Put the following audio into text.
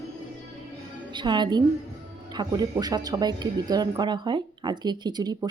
সারাদিন ঠাকুরের প্রসাদ সবাইকে বিতরণ করা হয়। আজকে খিচুড়ি।